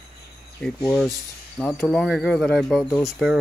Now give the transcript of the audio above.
It was not too long ago that I bought those pair